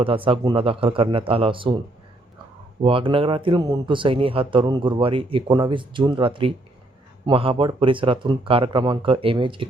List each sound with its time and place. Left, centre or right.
0.0 s speech: centre
2.8 s speech: centre